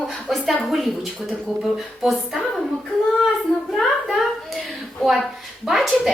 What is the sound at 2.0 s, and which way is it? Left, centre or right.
Speech, centre.